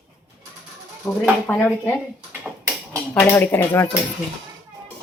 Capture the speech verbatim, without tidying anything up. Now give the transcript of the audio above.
ಉಗ್ರಿ ಪಾಣೆ ಹೊಡಿತೀರೇನ್ರಿ? ಪಾಣೆ ಹೊಡಿತಾರೆ ಯಜಮಾನ್, ತೋರಿಸ್ತೀನಿ.